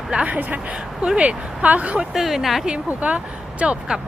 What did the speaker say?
แล้วไม่ใช่พูดผิดพอครูตื่นนะทีมครูก็จบกับ